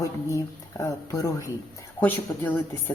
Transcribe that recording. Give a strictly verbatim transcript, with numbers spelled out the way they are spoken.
Пироги. Хочу поділитися.